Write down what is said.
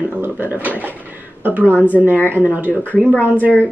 A little bit of like a bronze in there, and then I'll do a cream bronzer.